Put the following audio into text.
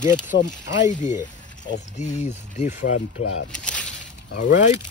Get some idea of these different plants. All right.